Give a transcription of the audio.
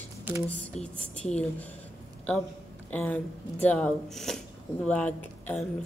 Moves its tail up and down, back and